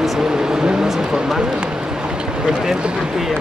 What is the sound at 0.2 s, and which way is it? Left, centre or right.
Speech, centre.